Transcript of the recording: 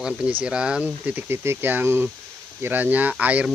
Melakukan penyisiran titik-titik yang kiranya air.